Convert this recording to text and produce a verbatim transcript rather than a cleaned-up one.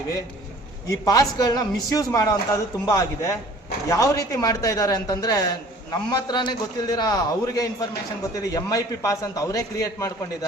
ಈ ಪಾಸ್ಗಳನ್ನ ಮಿಸ್ಯೂಸ್ ಮಾಡೋ ಅಂಥದ್ದು ತುಂಬ ಆಗಿದೆ. ಯಾವ ರೀತಿ ಮಾಡ್ತಾ ಇದ್ದಾರೆ ಅಂತಂದರೆ, ನಮ್ಮ ಹತ್ರನೇ ಗೊತ್ತಿಲ್ದಿರ, ಅವ್ರಿಗೆ ಇನ್ಫಾರ್ಮೇಷನ್ ಗೊತ್ತಿಲ್ಲ, M I P pass ಅಂತ ಅವರೇ ಕ್ರಿಯೇಟ್ ಮಾಡ್ಕೊಂಡಿದ್ದಾರೆ.